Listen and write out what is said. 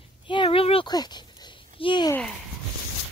Yeah, real, real quick. Yeah.